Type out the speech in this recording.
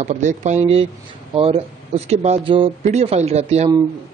पर देख पाएंगे। और उसके बाद जो PDF file रहती है, हम